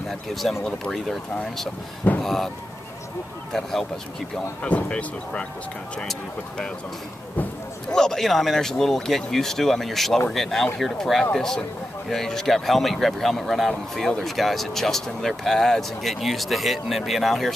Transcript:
And that gives them a little breather time. So that'll help as we keep going. How's the pace of practice kind of change when you put the pads on? A little bit, I mean, there's a little getting used to. I mean, you're slower getting out here to practice, and you just grab your helmet, you grab your helmet, run out on the field. There's guys adjusting their pads and getting used to hitting and being out here.